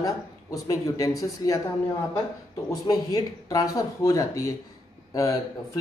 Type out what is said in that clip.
उसमें यूटेंसिल्स लिया था हमने वहाँ पर, तो उसमें हीट ट्रांसफ़र हो जाती है।